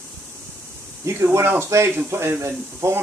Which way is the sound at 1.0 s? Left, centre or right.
Right.